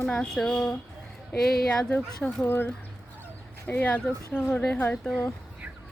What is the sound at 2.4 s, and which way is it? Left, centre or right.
Speech, left.